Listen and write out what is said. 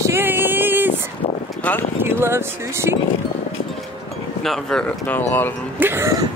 Cheese! Huh? You love sushi? Not a lot of them.